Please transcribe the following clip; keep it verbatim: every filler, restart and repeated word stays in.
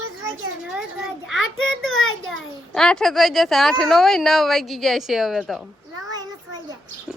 આઠ જ વાગ્યા. આઠ જ વાગ્યા છે, આઠ નો હોય, નવ વાગી ગયા છે હવે તો.